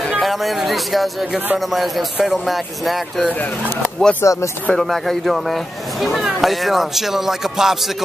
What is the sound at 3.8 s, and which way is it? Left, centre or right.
Speech, centre.